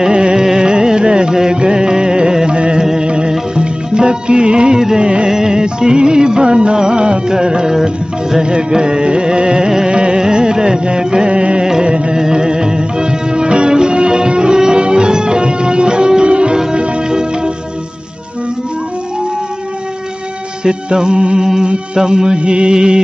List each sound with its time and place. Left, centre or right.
0.1 s carnatic music: right
0.6 s music: right
2.8 s music: centre
3.1 s music: right
17.1 s music: right
20.6 s music: right